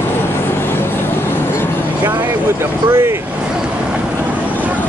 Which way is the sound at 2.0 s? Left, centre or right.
Right.